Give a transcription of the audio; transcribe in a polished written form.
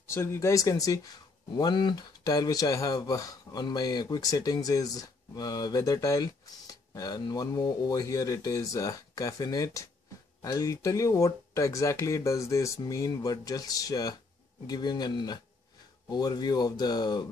So you guys can see one tile which I have on my quick settings is weather tile, and one more over here it is caffeinate. I'll tell you what exactly does this mean, but just giving an overview of the